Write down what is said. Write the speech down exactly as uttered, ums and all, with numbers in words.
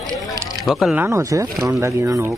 વકલ નાનો છે, ત્રણ દાગીનાનો.